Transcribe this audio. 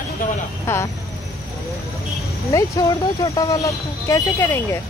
हाँ नहीं छोड़ दो छोटा वाला तो। कैसे करेंगे?